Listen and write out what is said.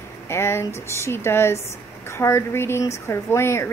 And she does card readings, clairvoyant